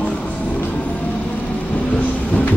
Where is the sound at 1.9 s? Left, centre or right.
Left.